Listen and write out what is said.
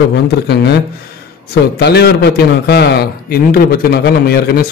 வந்திருக்கேங்க. So தலைவர் பார்த்தீங்கன்னாக்கா இன்று பார்த்தீங்கன்னாக்கா நம்ம ஏற்கனவே